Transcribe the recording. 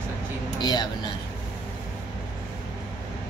Cina. Iya benar.